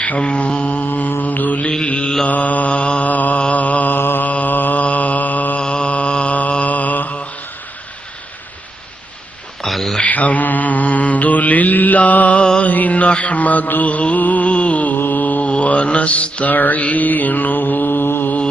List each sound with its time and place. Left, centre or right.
0.2 s mantra: left
0.8 s mantra: left
3.1 s mantra: left
4.0 s mantra: left
4.3 s mantra: left
5.6 s mantra: left
6.5 s mantra: left
9.6 s a sound: centre
10.0 s mantra: left
15.0 s mantra: left
15.5 s mantra: left
16.5 s mantra: left